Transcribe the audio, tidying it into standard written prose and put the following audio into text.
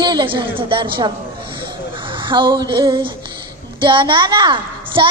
لجرت درشم. أو دانانا.